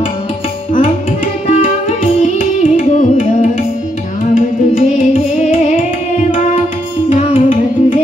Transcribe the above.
अमृताहुनी गोड नाम तुझे देवा, नाम तुझे.